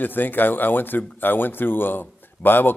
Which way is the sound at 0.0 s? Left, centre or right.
Left.